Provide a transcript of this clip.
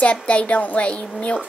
Except they don't let you milk.